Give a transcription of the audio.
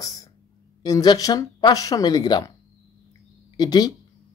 Injection 500 milligram. এটি।